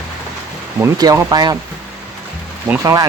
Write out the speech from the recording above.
หมุนเกลียวเข้าไปครับ หมุนข้างล่าง